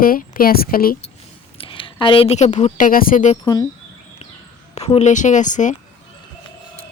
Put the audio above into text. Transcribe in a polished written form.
পেঁয়াজকালি। আর এইদিকে ভুট্টা গাছে দেখুন ফুল এসে গেছে।